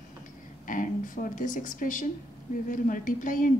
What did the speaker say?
And for this expression we will multiply and